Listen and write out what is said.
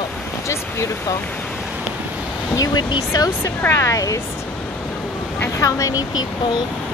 Just beautiful. You would be so surprised at how many people